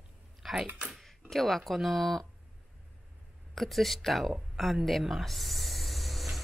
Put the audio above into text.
はい。今日はこの靴下を編んでます。